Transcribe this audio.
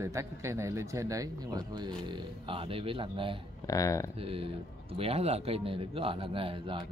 Để tách cái cây này lên trên đấy, nhưng mà thôi ở đây với làng nghề. Thì từ bé giờ cây này nó cứ ở làng nghề giờ.